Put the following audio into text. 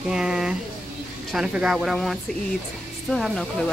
And trying to figure out what I want to eat. Still have no clue.